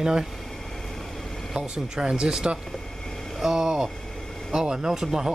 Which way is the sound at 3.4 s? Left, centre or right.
Right.